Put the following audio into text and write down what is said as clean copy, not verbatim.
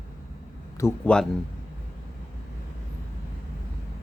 ทุกวัน